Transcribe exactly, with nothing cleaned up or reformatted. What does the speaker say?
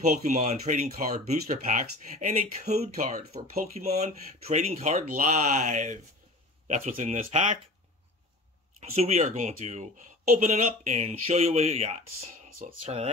Pokemon Trading Card Booster Packs and a code card for Pokemon Trading Card Live. That's what's in this pack. So we are going to open it up and show you what you got. So let's turn around.